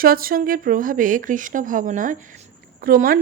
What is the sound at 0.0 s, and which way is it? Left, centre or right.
A woman's voice, right.